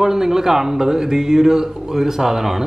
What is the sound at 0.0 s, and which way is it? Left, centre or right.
A man's voice, centre.